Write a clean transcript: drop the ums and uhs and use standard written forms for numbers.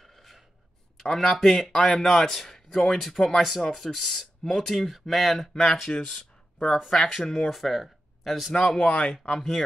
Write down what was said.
I am not going to put myself through multi-man matches for our faction warfare. That is not why I'm here.